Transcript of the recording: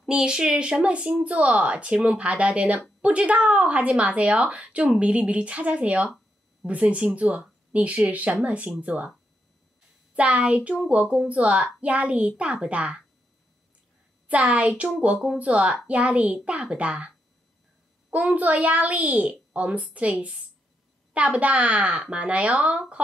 你是什么星座？ 질문 받아야 되는 不知道 하지 마세요. 좀 미리미리 찾아세요. 무슨 星座？你是什么星座？在中国工作压力大不大？在中国工作压力大不大？工作压力 스트레스 大不大？ 많아요?